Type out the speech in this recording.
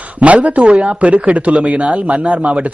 மல்வத்து ஓயா பெருக்கெடுத்துள்ளமையினால் மன்னார் மாவட்ட